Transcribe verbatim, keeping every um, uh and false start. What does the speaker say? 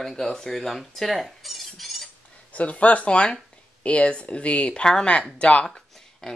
Going to go through them today. So the first one is the Powermat dock. And